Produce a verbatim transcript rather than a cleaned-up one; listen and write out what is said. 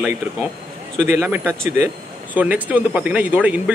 Light இருக்கும். So இது எல்லாமே டச் இது. ஸோ நெக்ஸ்ட் வந்து பார்த்தீங்கன்னா இதோட இன்பில்ட்.